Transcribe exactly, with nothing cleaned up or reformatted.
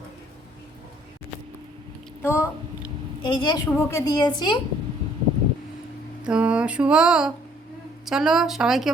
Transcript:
তো এই যে শুভকে দিয়েছি। তো শুভ, চলো সবাইকে।